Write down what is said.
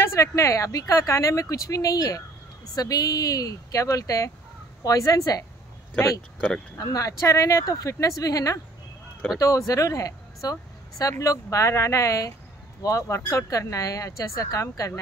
रखना है। अभी का खाने में कुछ भी नहीं है, सभी क्या बोलते हैं, पॉइजन्स है। नहीं। करेक्ट। हम अच्छा रहना है तो फिटनेस भी है ना, वो तो ज़रूर है। सो सब लोग बाहर आना है, वर्कआउट करना है, अच्छा सा काम करना।